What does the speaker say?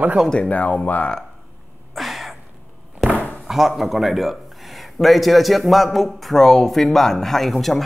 Vẫn không thể nào mà hot bằng con này được. Đây chính là chiếc MacBook Pro phiên bản 2020.